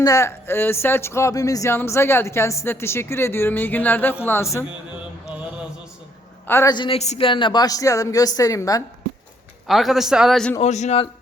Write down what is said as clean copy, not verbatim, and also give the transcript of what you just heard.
De Selçuk abimiz yanımıza geldi. Kendisine teşekkür ediyorum. İyi günlerde kullansın. Teşekkür ediyorum. Allah razı olsun. Aracın eksiklerine başlayalım. Göstereyim ben. Arkadaşlar, aracın orijinal